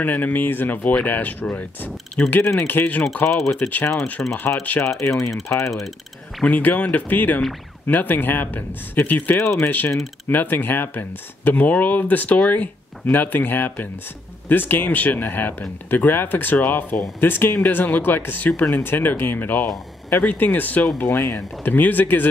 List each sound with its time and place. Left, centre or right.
0.0 s speech: left
4.4 s speech: left
5.1 s speech: centre
6.4 s speech: left